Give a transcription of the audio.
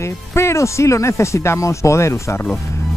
pero si lo necesitamos poder usarlo.